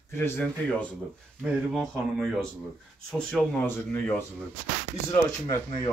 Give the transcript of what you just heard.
Prezidentə yazılıb, Mehriban xanıma yazılıb, sosial nazirinə yazılıb, icra hakimiyyətinə.